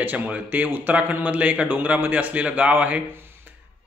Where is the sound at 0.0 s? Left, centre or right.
Right.